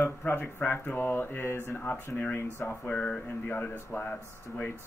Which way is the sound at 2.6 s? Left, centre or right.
Left.